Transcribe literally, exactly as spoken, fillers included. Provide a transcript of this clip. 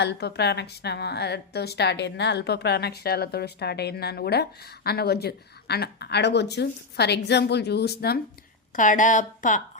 అల్ప ప్రాణాక్షరంతో స్టార్ట్ అయిందా, అల్ప ప్రాణాక్షరాలతో స్టార్ట్ అయిందా అని కూడా అనగొచ్చు అన అడగొచ్చు. ఫర్ ఎగ్జాంపుల్ చూద్దాం, కడప.